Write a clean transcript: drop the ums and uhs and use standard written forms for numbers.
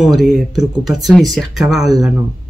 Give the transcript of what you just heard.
E preoccupazioni si accavallano.